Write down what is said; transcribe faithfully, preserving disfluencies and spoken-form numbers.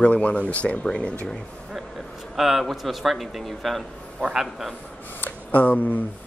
Really want to understand brain injury. All right, good. Uh, what's the most frightening thing you've found or haven't found? Um,